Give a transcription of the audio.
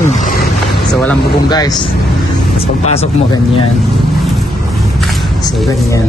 So walang bubong, guys. Tapos pagpasok mo, ganyan. So ganyan.